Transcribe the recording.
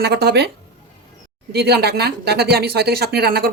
রান্না করতে হবে। দিয়ে দিলাম ঢাকনা। ঢাকনা দিয়ে আমি 6 থেকে 7 মিনিট রান্না করবো।